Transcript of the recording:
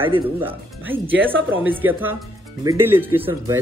दे दूंगा भाई, जैसा प्रॉमिस किया था मिडिल एजुकेशन।